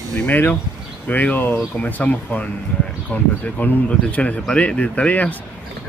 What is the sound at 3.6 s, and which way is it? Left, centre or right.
Speech, left.